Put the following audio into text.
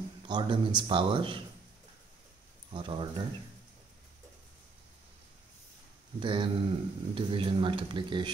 Order means power or order. Then division, multiplication.